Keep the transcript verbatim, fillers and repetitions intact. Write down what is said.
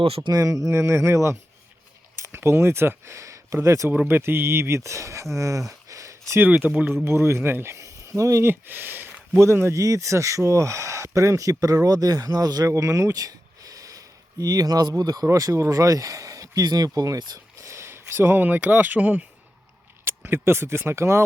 Щоб не, не, не гнила полуниця, прийдеться обробити її від е, сірої та бурої гнилі. Ну і будемо надіятися, що примхи природи нас вже оминуть і в нас буде хороший урожай пізньої полуниці. Всього вам найкращого. Підписуйтесь на канал.